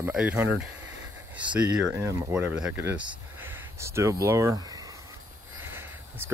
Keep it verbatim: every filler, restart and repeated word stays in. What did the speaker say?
eight hundred C or M or whatever the heck it is, steel blower. Let's go.